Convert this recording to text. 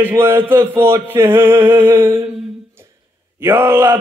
Worth a fortune. Your love.